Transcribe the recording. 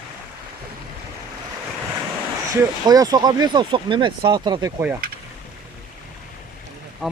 Şu koya sokabiliyorsan sok Mehmet, sağ taraftaki koya.